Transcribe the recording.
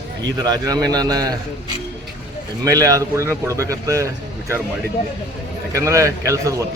ಇದು ರಾಜೀನಾಮೆ ನಾನು MLA ಆದ ಕೂಡಲೇ ಕೊಡ್ಬೇಕಂತ ವಿಚಾರ ಮಾಡಿದ್ದೆ. ಯಾಕಂದ್ರೆ ಕೆಲಸದ ಒತ್ತಡ.